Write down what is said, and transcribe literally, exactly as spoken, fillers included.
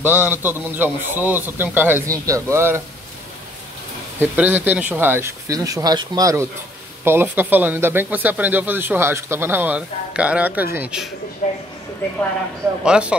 Todo mundo já almoçou, só tem um carrezinho aqui agora. Representei no churrasco, fiz um churrasco maroto. Paula fica falando, ainda bem que você aprendeu a fazer churrasco, tava na hora. Caraca, gente. Olha só.